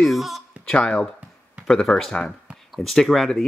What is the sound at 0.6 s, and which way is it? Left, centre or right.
Speech, centre.